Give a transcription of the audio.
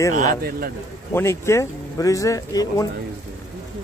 Beriladi. Beriladi. 12 110.